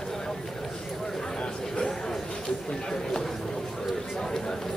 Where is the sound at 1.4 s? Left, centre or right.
Left.